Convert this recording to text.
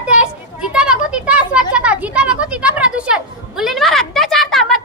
देश, जिथं बघू तिथं अस्वच्छता, जिथं बघू तिथं प्रदूषण, मुलींवर अत्याचार थांबत.